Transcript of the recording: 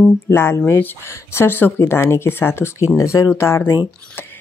लाल मिर्च, सरसों के दाने के साथ उसकी नज़र उतार दें।